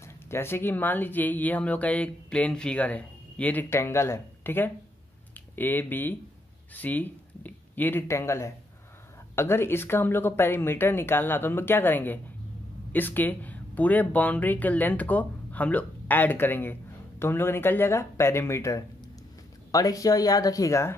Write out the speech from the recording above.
जैसे कि मान लीजिए ये हम लोग का एक प्लेन फिगर है, ये रेक्टेंगल है, ठीक है, ABCD, ये रेक्टेंगल है। अगर इसका हम लोग को पेरीमीटर निकालना तो हम लोग क्या करेंगे, इसके पूरे बाउंड्री के लेंथ को हम लोग ऐड करेंगे तो हम लोग का निकल जाएगा पेरीमीटर। और एक चीज़ याद रखिएगा।